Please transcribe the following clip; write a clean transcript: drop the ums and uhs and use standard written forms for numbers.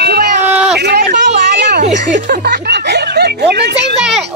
以为包完了。我们正在。